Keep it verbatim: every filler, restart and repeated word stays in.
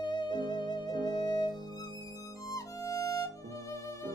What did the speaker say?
(no speech)